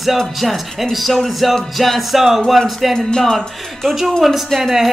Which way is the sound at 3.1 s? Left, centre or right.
Centre.